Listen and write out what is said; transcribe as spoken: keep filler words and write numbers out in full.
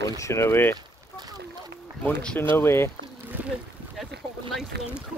Munching away. Munching away. Yeah, it's a proper nice long.